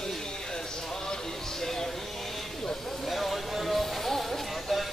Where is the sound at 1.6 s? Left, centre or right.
Centre.